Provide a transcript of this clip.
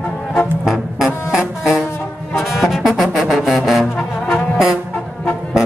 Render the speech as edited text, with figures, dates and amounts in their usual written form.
(no speech)